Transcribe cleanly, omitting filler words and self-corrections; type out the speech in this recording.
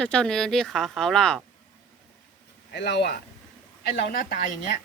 Tsaug nws li qhov hauv los? ไอ้เราอะ ไอ้เราหน้าตาอย่างเงี้ย